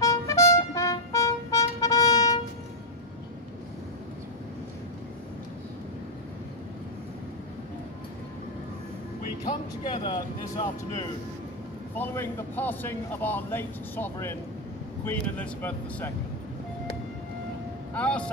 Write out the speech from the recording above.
We come together this afternoon following the passing of our late sovereign, Queen Elizabeth II. Our